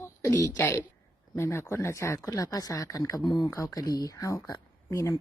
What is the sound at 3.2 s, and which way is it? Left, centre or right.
Speech, centre.